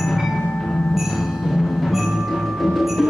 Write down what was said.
(no speech)